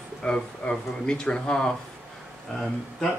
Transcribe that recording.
of 1.5 meters. That